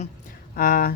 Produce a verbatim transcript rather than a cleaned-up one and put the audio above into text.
Ah,